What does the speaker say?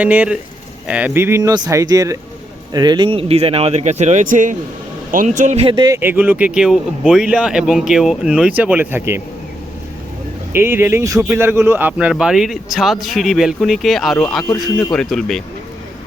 ডিজাইনের বিভিন্ন সাইজের রেলিং ডিজাইন আমাদের কাছে রয়েছে। অঞ্চলভেদে এগুলোকে কেউ বইলা এবং কেউ নইচা বলে থাকে। এই রেলিং শোপিলারগুলো আপনার বাড়ির ছাদ, সিঁড়ি, ব্যালকনিকে আরও আকর্ষণীয় করে তুলবে।